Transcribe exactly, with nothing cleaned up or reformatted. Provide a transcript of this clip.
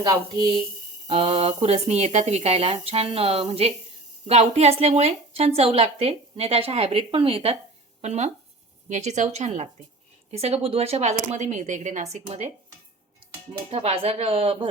गावठी अं, खुरसणी येतात विकायला. छान अं, म्हणजे गावठी असल्यामुळे छान चव लागते, नाही तर अशा हायब्रिड पण मिळतात, पण मग याची चव छान लागते. हे सगळं बुधवारच्या बाजारमध्ये मिळतं इकडे नाशिकमध्ये. मोठा बाजार अं, भर.